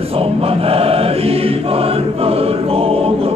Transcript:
Som man här i purpurvågor.